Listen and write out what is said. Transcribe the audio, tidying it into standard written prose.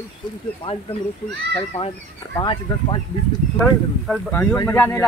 5 તમે રોજ 5:30, 5, 10, 5, 20. कल मजा नहीं।